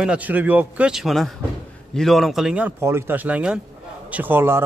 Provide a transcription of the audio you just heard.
Oyna tushirib yopgich, mana lilolim qilingan, polik tashlangan, chexollari.